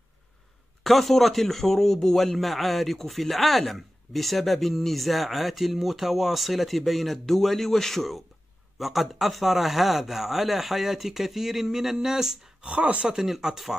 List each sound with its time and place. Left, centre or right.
0.8 s speech: centre
12.6 s speech: right
13.0 s speech: centre